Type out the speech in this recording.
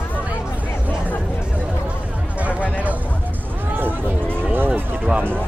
โอ้โห คิดว่า